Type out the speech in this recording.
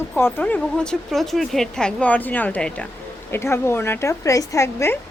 Cotton এবং হচ্ছে প্রচুর ঘের থাকবে, অরিজিনালটা এটা। এটা হবে ওড়নাটা, প্রাইস থাকবে।